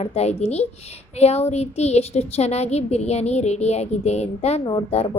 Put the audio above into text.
ಮಾಡ್ತಾಯಿದ್ದೀನಿ. ಯಾವ ರೀತಿ ಎಷ್ಟು ಚೆನ್ನಾಗಿ ಬಿರಿಯಾನಿ ರೆಡಿಯಾಗಿದೆ ಅಂತ ನೋಡ್ತಾ ಇರ್ಬೋದು.